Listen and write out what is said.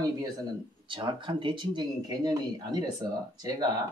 비해서는 정확한 대칭적인 개념이 아니라서 제가.